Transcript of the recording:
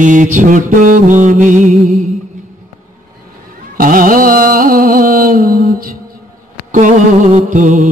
ছোট আমি আজ কত।